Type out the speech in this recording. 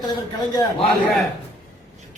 தலைவர் கலைஞர். வாழ்க.